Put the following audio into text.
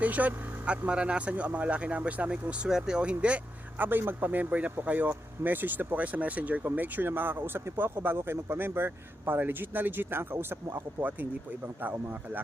Station at maranasan nyo ang mga lucky numbers namin kung swerte o hindi. Abay, magpa-member na po kayo. Message na po kayo sa messenger ko. Make sure na makakausap niyo po ako bago kayo magpa-member para legit na legit na ang kausap mo ako po at hindi po ibang tao, mga kalaki.